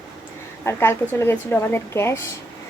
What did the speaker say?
আর কালকে চলে গেছিলো আমাদের গ্যাস।